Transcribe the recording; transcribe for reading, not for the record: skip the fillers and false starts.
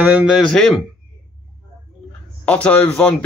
And then there's him, Otto von.